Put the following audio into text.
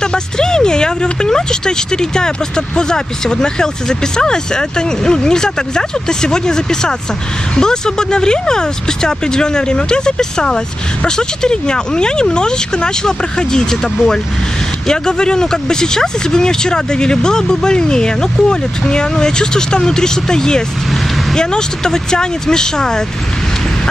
Обострение, я говорю, вы понимаете, что я 4 дня, я просто по записи вот на Хелси записалась, это, ну, нельзя так взять вот на сегодня записаться. Было свободное время, спустя определенное время, вот я записалась, прошло 4 дня, у меня немножечко начала проходить эта боль. Я говорю, ну как бы сейчас, если бы мне вчера давили, было бы больнее, ну колет мне, ну я чувствую, что там внутри что-то есть, и оно что-то вот тянет, мешает.